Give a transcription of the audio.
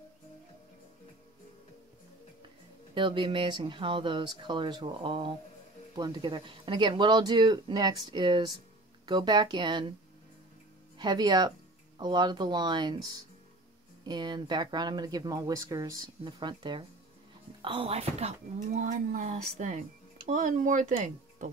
It'll be amazing how those colors will all blend together. And again, what I'll do next is go back in, heavy up a lot of the lines in the background. I'm going to give them all whiskers in the front there. Oh, I forgot one last thing. One more thing. The